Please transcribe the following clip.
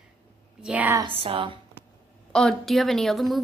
Yeah, so. Oh, do you have any other movies?